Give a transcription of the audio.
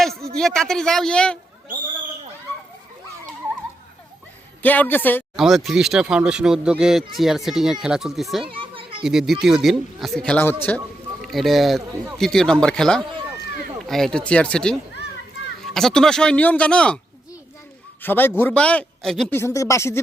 ইয়ে তাড়াতাড়ি যাও, ইয়ে কে আউট গেছে। আমাদের থ্রি স্টার ফাউন্ডেশনের উদ্যোগে চেয়ার সেটিংয়ের খেলা চলতেছে। ঈদের দ্বিতীয় দিন আজকে খেলা হচ্ছে, এটা তৃতীয় নম্বর খেলা। আর এটা চেয়ার সেটিং। আচ্ছা, তোমরা সবাই নিয়ম জানো? সবাই ঘুরবা, একজন পিছন থেকে বাঁশি দিবে।